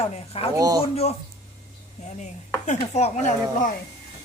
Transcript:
เนี่ยขาวจนคุณอยู่ เนี่ยนี่ ฟอกมาแล้วเรียบร้อย